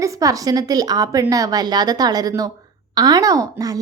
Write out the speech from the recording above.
സ്പർശനത്തിൽ ആ പെണ്ണ് വല്ലാതെ തളരുന്നു. ആണോ? നല്ല